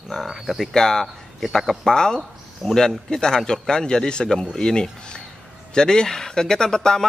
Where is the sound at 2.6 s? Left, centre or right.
Centre.